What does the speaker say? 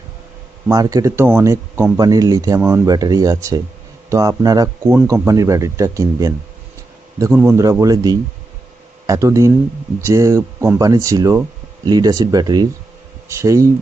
মার্কেটে তো অনেক কোম্পানির lithium ion battery আছে, তো আপনারা কোন কোম্পানির ব্যাটারিটা কিনবেন? দেখুন বন্ধুরা, বলে দিই, এতদিন যে কোম্পানি ছিল লিড অ্যাসিড ব্যাটারির, সেই